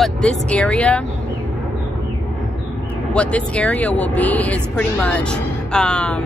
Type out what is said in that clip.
What this area will be is pretty much